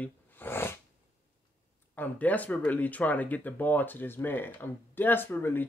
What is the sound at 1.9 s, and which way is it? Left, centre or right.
Speech, left.